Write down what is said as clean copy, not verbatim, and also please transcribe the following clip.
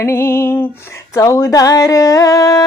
Chavdar.